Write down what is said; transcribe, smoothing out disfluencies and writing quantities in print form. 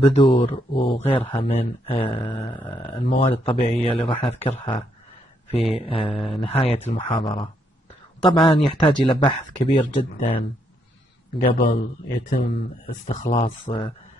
بذور وغيرها من المواد الطبيعية اللي راح نذكرها في نهاية المحاضرة. طبعا يحتاج إلى بحث كبير جدا قبل يتم استخلاص.